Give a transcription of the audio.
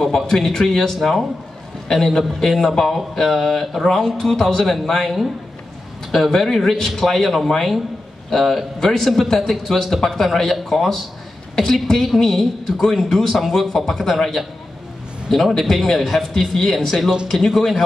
For about 23 years now, and in about around 2009, a very rich client of mine, very sympathetic towards the Pakatan Rakyat cause, actually paid me to go and do some work for Pakatan Rakyat. You know, they paid me a hefty fee and say, look, can you go and help